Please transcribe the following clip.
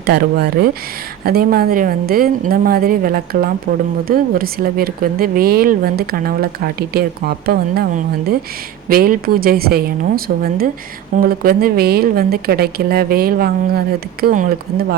தருவார். அதே மாதிரி வந்து இந்த மாதிரி விளக்கெல்லாம் போடும்போது ஒரு சில பேருக்கு வந்து வேல் வந்து கனவுல காட்டிகிட்டே இருக்கும். அப்போ வந்து அவங்க வந்து வேல் பூஜை செய்யணும். ஸோ வந்து உங்களுக்கு வந்து வேல் வந்து கிடைக்கல, வேல் வாங்குறதுக்கு உங்களுக்கு வந்து.